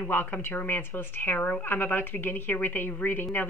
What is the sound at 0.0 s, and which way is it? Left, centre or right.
A woman's voice, left.